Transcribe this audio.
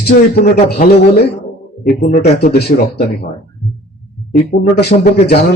নিশ্চয়ই এই পণ্যটা ভালো বলে এই পণ্যটা এত দেশে রপ্তানি হয়। এই পণ্যটা সম্পর্কে জানানো।